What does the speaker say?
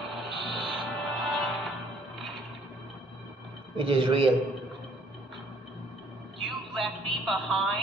It is real. You left me behind?